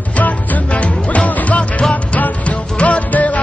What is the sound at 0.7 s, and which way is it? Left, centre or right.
Music, left.